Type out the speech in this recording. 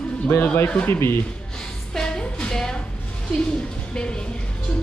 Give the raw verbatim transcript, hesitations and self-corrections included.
Bell by Cookie Bee. Spell dia Bell Cuci. Belle.